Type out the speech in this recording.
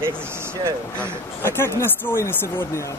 А как настроение сегодня?